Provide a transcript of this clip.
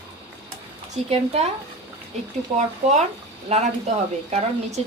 চিকেনটা একটু পর পর লাড়া দিতে হবে, কারণ নিচে।